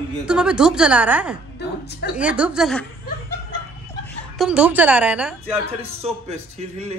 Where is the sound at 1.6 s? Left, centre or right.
Left.